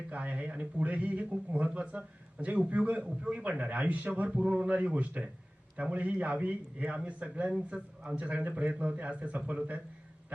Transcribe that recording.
काय आहे आणि पुढेही हे खूप महत्त्वाचं म्हणजे उपयोगी पडणार आहे, आयुष्यभर पूर्ण होणारी गोष्ट आहे. त्यामुळे ही यावी हे आम्ही सगळ्यांचंच, आमच्या सगळ्यांचे प्रयत्न होते, आज ते सफल होत आहेत.